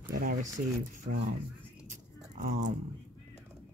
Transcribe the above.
That I received from